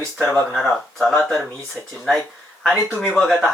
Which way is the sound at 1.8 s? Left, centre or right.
Centre.